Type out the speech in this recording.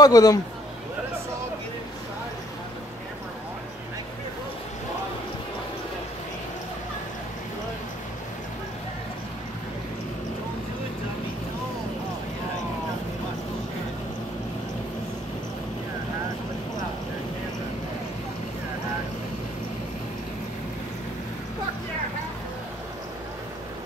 Fuck with him. Let us all get inside and have a camera on you. Don't do it, dummy. Don't. Oh, yeah. Oh, shit. Yeah, hack. Pull out that camera. Yeah, hack. Fuck yeah, hack.